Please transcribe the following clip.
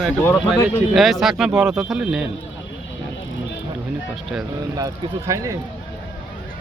এই শাকনা বড় তো তাহলে নেন, একটুখানি কষ্ট হয়ে যাবে। কিছু খাইনি।